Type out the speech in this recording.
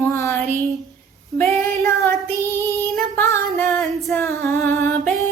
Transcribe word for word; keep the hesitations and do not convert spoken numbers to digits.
Bell तीन पानांचा.